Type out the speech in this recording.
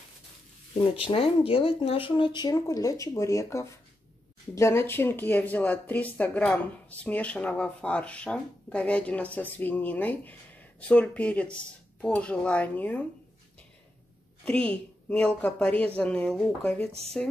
И начинаем делать нашу начинку для чебуреков. Для начинки я взяла 300 грамм смешанного фарша, говядина со свининой, соль, перец по желанию, 3 мелко порезанные луковицы.